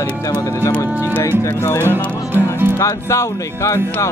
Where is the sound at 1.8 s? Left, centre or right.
Right.